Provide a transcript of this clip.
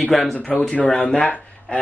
Grams of protein around that.